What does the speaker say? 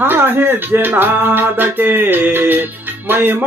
ಹೆಜ್ಜೆ ನಾದಕ್ಕೆ ಮೈ.